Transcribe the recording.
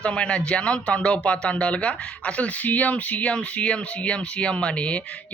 జనం తండోపతండాలుగా అసలు CM CM CM CM CM అని.